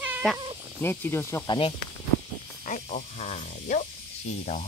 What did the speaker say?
た。ね、治療しようかね。はい、おはよう。白。